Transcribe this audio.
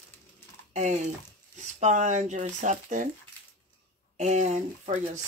A sponge or something, and for your